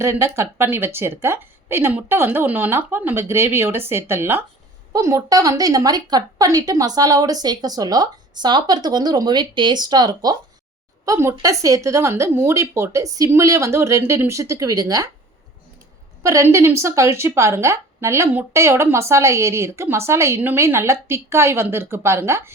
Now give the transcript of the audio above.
ரெண்டாக கட் பண்ணி வச்சுருக்கேன். இப்போ இந்த முட்டை வந்து ஒன்று ஒன்றா இப்போ நம்ம கிரேவியோடு சேர்த்துடலாம். இப்போ முட்டை வந்து இந்த மாதிரி கட் பண்ணிவிட்டு மசாலாவோடு சேர்க்க சொல்ல சாப்பிட்றதுக்கு வந்து ரொம்பவே டேஸ்ட்டாக இருக்கும். இப்போ முட்டை சேர்த்து தான் வந்து மூடி போட்டு சிம்மிலே வந்து ஒரு 2 நிமிஷத்துக்கு விடுங்க. இப்போ 2 நிமிஷம் கழித்து பாருங்கள், நல்லா முட்டையோட மசாலா ஏறி இருக்குது. மசாலா இன்னுமே நல்லா திக்காய் வந்திருக்கு பாருங்கள்.